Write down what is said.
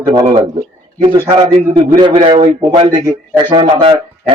ভালো লাগবে। কিন্তু সারাদিন যদি ঘুরে ফিরে ওই মোবাইল দেখি, একসময় মাথা।